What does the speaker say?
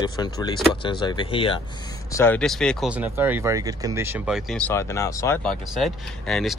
Different release buttons over here. So this vehicle's in a very, very good condition, both inside and outside, like I said, and it's